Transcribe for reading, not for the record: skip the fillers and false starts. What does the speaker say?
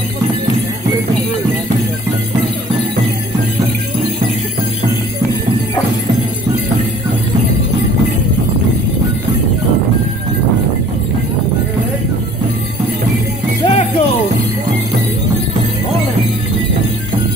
Circle!